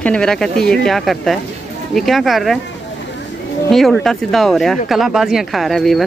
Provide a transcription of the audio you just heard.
नवेरा कहती है ये क्या करता है, ये क्या कर रहा है, ये उल्टा सीधा हो रहा है, कलाबाजियाँ खा रहा है वीवर।